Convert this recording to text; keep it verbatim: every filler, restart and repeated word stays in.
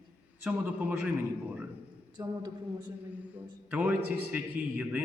Цьому допоможи мені, Боже. Цьому допоможи мені, Боже. Тройці святій.